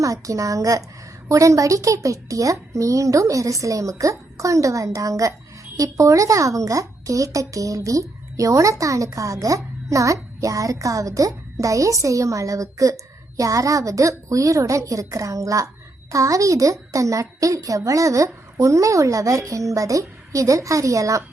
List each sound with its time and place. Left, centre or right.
0.0 s a woman's voice: right